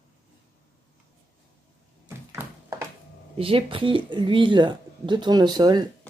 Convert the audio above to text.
J'ai pris l'huile de tournesol.